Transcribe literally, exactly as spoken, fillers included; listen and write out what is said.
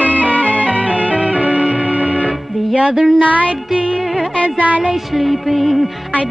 The other night, dear, as I lay sleeping, I